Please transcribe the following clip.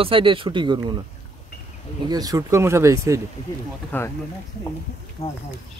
সাইডে শুটিং করবো না, ঠিক আছে, শুট করবো সব এই সাইডে। হ্যাঁ।